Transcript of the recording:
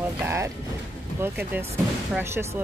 Love that. Look at this precious little